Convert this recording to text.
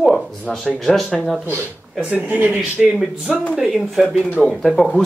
Z naszej grzesznej natury. Es sind Dinge, die stehen mit Sünde in Verbindung. Te pokusy.